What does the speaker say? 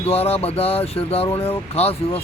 દ્વારા બધા શેરદારોને ખાસ વ્યવસ્થા.